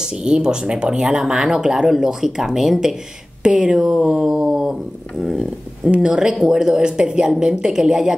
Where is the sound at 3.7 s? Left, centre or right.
Centre.